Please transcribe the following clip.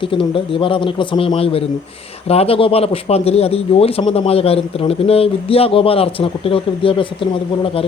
കത്തിക്കുന്നുണ്ട്. ദീപാരാധനയ്ക്കുള്ള സമയമായി വരുന്നു. രാജഗോപാല പുഷ്പാഞ്ജലി അത് ഈ ജോലി സംബന്ധമായ കാര്യത്തിനാണ്. പിന്നെ വിദ്യാഗോപാല അർച്ചന, കുട്ടികൾക്ക് വിദ്യാഭ്യാസത്തിനും അതുപോലുള്ള കാര്യങ്ങൾ.